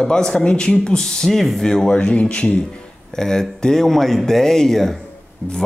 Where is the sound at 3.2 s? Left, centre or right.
Centre.